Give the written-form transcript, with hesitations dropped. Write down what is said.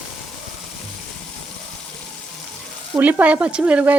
ఉల్లిపాయ పచ్చిమిరపకాయలు.